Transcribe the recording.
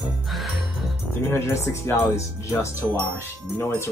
$360 just to wash, no.